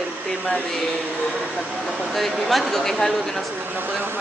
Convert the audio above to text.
El tema de los factores climáticos, que es algo que no podemos.